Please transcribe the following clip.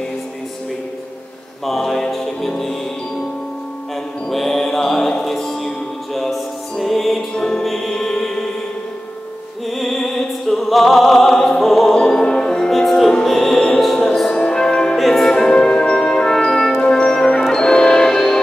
Be sweet, my chickadee, and when I kiss you, just say to me, it's delightful, it's delicious, it's...